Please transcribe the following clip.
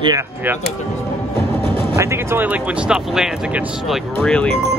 Yeah, yeah. I thought there was one. I think it's only like when stuff lands, it gets like really.